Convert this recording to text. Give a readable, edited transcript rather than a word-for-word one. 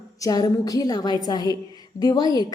चारमुखी लावायचा आहे. दिवा.